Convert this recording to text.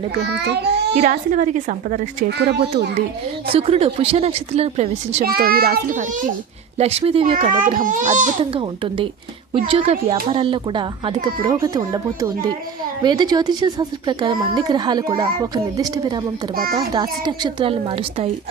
అనుగ్రహంతో ఈ రాశుల వారికి సంపద చేకూరబోతూ ఉంది. శుక్రుడు పుష్య నక్షత్రాలను ప్రవేశించడంతో ఈ రాశుల వారికి లక్ష్మీదేవి యొక్క అనుగ్రహం అద్భుతంగా ఉంటుంది. ఉద్యోగ వ్యాపారాల్లో కూడా అధిక పురోగతి ఉండబోతూ ఉంది. వేద జ్యోతిష శాస్త్రం ప్రకారం అన్ని గ్రహాలు కూడా ఒక నిర్దిష్ట విరామం తర్వాత రాశి నక్షత్రాలను మారుస్తాయి.